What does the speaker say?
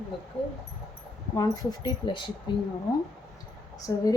உங்களுக்கு 150 plus shipping வரும். So very.